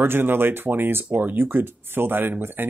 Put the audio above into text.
Virgin in their late 20s, or you could fill that in with any